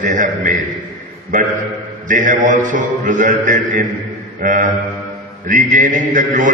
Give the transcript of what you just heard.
They have made, but they have also resulted in regaining the glory.